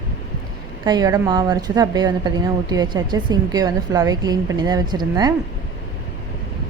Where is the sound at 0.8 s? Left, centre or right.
Centre.